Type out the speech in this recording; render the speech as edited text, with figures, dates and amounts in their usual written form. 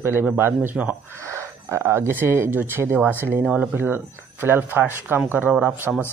पहले मैं बाद में इसमें आगे से जो छेद है वहाँ से लेने वाला, फिलहाल फास्ट काम कर रहा हूँ और आप समझ।